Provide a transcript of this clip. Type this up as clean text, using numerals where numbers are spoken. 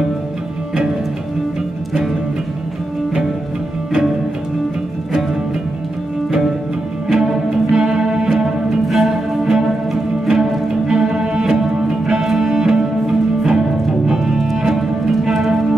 (no speech)